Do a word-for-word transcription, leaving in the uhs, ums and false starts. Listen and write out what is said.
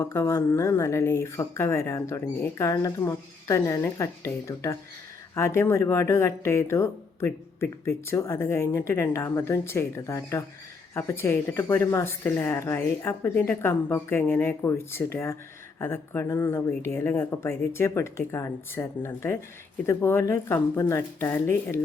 ഒക്കെ വന്ന് നല്ല ലീഫൊക്കെ വരാൻ തുടങ്ങി. കാണുന്നത് മൊത്തം ഞാൻ കട്ട് ചെയ്തു കേട്ടോ. ആദ്യം ഒരുപാട് കട്ട് ചെയ്തു, പിടിപ്പിച്ചു. അത് കഴിഞ്ഞിട്ട് രണ്ടാമതും ചെയ്തതാട്ടോ. അപ്പോൾ ചെയ്തിട്ട് ഇപ്പോൾ ഒരു മാസത്തിലേറായി. അപ്പോൾ ഇതിന്റെ കമ്പൊക്കെ എങ്ങനെ കുഴിച്ചിടുക, അതൊക്കെയാണ് ഇന്ന് വീഡിയോയിൽ നിങ്ങൾക്ക് പരിചയപ്പെടുത്തി കാണിച്ചു തരുന്നത്. ഇതുപോലെ കമ്പ് നട്ടാൽ.